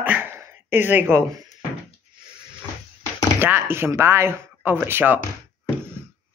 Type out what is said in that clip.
Is legal. That you can buy over at shop.